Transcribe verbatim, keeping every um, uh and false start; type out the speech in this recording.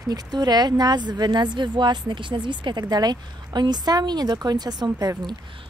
Niektóre nazwy, nazwy własne, jakieś nazwiska i tak dalej, oni sami nie do końca są pewni.